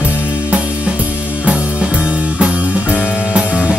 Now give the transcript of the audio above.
(no speech)